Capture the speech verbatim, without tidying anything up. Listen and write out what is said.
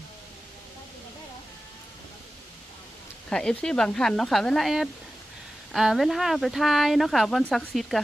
ค่ะ FC บางท่านเนาะค่ะ เวลาแอด อ่าเวลาไปทายเนาะค่ะวันศักดิ์สิทธิ์ก็